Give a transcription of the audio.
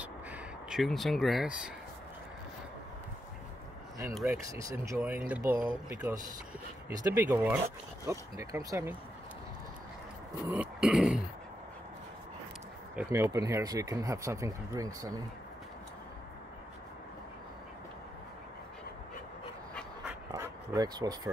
Chewing some grass. And Rex is enjoying the ball because he's the bigger one. Oh, there comes Sammy. Let me open here so you can have something to drink, Sammy. Ah, Rex was first.